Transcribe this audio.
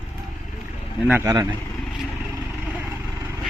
એના કારણે.